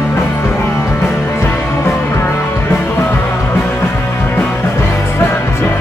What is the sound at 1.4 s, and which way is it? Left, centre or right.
Music, left.